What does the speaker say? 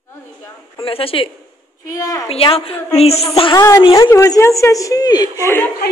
然后你讲。我没有下去。去啦！不要，你傻，你要给我这样下去。我要拍。